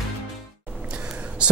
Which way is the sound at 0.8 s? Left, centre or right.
Right.